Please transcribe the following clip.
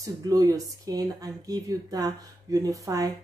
To glow your skin and give you that unified.